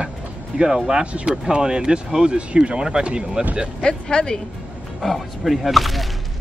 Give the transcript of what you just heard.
You got to lash this rappellant in. This hose is huge. I wonder if I can even lift it. It's heavy. Oh, it's pretty heavy. Yeah.